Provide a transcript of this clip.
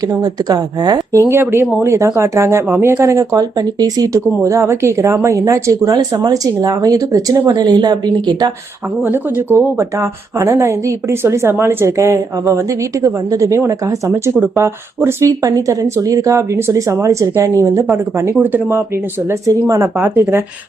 வைக்கணுங்கிறதுக்காக எங்க அப்படியே மௌலியை தான் காட்டுறாங்க. மாமியாக்காரங்க கால் பண்ணி பேசிட்டு இருக்கும் போது அவ கேக்குறா, அம்மா என்னாச்சு, குணால சமாளிச்சிங்களா, அவன் எதுவும் பிரச்சனை பண்ணல இல்ல அப்படின்னு கேட்டா, அவன் வந்து கொஞ்சம் கோவப்பட்டான், ஆனா நான் வந்து இப்படி சொல்லி சமாளிச்சிருக்கேன், அவ வந்து வீட்டுக்கு வந்ததுமே உனக்காக சமைச்சு கொடுப்பா, ஒரு ஸ்வீட் பண்ணி தரேன்னு சொல்லியிருக்கா அப்படின்னு சொல்லி சமாளிச்சிருக்கேன், நீ வந்து அவனுக்கு பண்ணி கொடுத்துருமா அப்படின்னு சொல்ல, சரிம்மா நான் பாத்துக்கிறேன்.